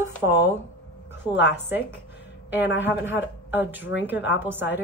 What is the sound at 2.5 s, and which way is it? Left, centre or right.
A woman's voice, centre.